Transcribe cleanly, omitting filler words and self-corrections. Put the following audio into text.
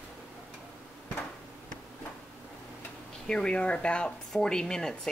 Here we are about 40 minutes